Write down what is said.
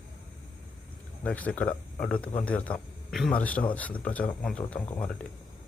Next ఇక్కడ అడ్డుకుని తీరుతాం, హరీష్ రావు అసలు ప్రచారం, మంత్రి ఉత్తమ్ కుమార్ రెడ్డి.